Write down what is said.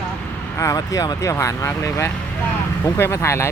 มาเที่ยวผ่านมาก็เลยแวะ ผมเคยมาถ่ายหลาย